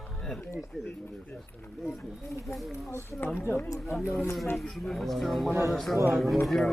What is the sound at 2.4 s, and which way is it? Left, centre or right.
Speech, centre.